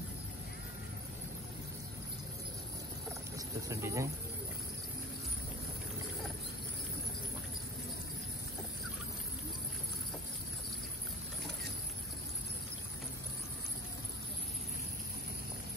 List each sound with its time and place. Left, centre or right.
3.3 s speech: centre